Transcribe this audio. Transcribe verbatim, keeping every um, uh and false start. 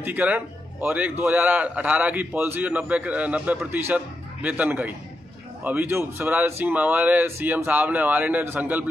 नीतिकरण और एक दो हज़ार अठारह की पॉलिसी जो नब्बे नब्बे प्रतिशत वेतन गई। अभी जो शिवराज सिंह मामा ने, सीएम साहब ने हमारे ने संकल्प।